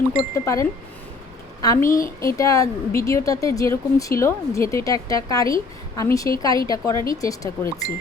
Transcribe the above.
করতে পারেন। আমি এটা ভিডিওটাতে যেরকম ছিল, যেহেতু এটা একটা কারি, আমি সেই কারিটা করারই চেষ্টা করেছি।